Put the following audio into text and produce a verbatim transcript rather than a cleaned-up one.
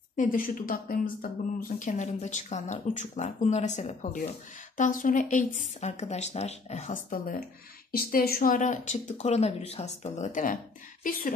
Nedir şu dudaklarımızda, burnumuzun kenarında çıkanlar, uçuklar, bunlara sebep oluyor. Daha sonra AIDS arkadaşlar hastalığı. İşte şu ara çıktı koronavirüs hastalığı, değil mi? Bir sürü